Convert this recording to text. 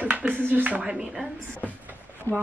This is just so high maintenance. Wow.